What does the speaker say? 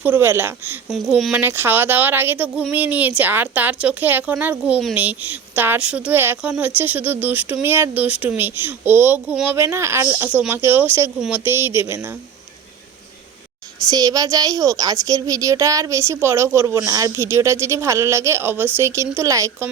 দুপুরবেলা ঘুম মানে খাওয়া দাওয়ার আগে তো ঘুমিয়ে নিয়েছে, আর তার চোখে এখন আর ঘুম নেই। তার শুধু এখন হচ্ছে শুধু দুষ্টুমি আর দুষ্টুমি। ও ঘুমোবে না, আর তোমাকেও সে ঘুমোতেই দেবে না। সে বা যাই হোক, আজকের ভিডিওটা আর বেশি বড় করব না। আর ভিডিওটা যদি ভালো লাগে অবশ্যই কিন্তু লাইক।